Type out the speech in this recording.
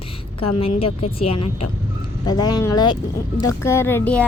കമൻറ്റൊക്കെ ചെയ്യണം കേട്ടോ. അപ്പോൾ അതാ ഞങ്ങൾ ഇതൊക്കെ റെഡി.